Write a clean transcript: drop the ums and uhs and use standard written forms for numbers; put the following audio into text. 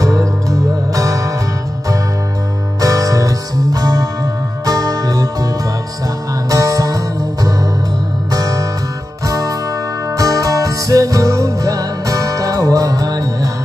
Berdua. Sesungguhnya keterpaksaan saja. Senyum dan tawa hanya.